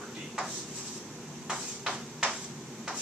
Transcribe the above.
D.